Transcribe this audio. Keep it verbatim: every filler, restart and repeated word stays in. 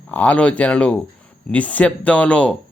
ఆలోచనలు నిశ్శబ్దంలో.